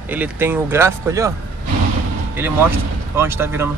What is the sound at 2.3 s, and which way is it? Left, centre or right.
Speech, centre.